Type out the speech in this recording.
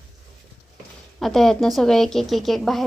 आता यातनं सगळं एक एक एक एक बाहेर.